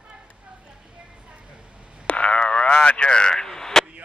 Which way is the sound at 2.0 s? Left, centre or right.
Left.